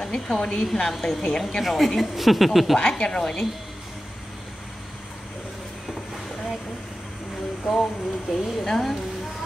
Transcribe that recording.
Nói thôi đi làm từ thiện cho rồi đi, công quả cho rồi đi. Ai cũng người cô người chị rồi đó.